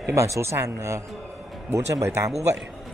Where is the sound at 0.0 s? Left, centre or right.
Right.